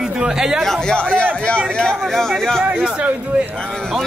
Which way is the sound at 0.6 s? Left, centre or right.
Centre.